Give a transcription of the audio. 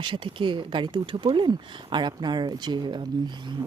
বাসা থেকে গাড়িতে উঠে পড়লেন, আর আপনার যে